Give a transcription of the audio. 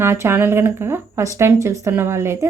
నా ఛానల్ కనుక first time చూస్తున్న వాళ్ళైతే